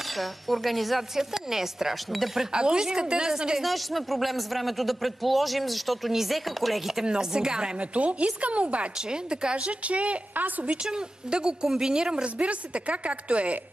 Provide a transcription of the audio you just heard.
Организацията не е страшно. Да предположим, Ако искате да днес, нали знаеш, сме проблем с времето, да предположим, защото ни взеха колегите много от времето. Искам обаче да кажа, че аз обичам да го комбинирам, разбира се, така както е.